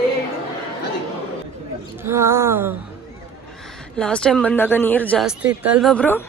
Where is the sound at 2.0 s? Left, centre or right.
Centre.